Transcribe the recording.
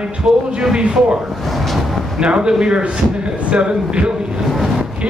I told you before, now that we are 7 billion,